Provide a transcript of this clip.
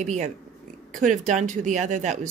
Maybe could have done to the other that was